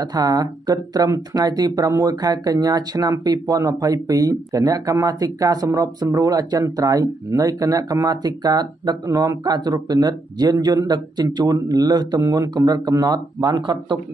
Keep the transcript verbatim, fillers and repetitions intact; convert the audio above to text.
ថា គិតត្រឹមថ្ងៃទីប្រាំមួយ ខែកញ្ញា ឆ្នាំពីរពាន់ម្ភៃពីរ គណៈកម្មាធិការសម្របសម្រួលអចិន្ត្រៃយ៍នៃគណៈកម្មាធិការដឹកនាំការត្រួតពិនិត្យយានយន្តដឹកជញ្ជូនលើសទម្ងន់កម្រិតកំណត់ បានឃាត់ទុក។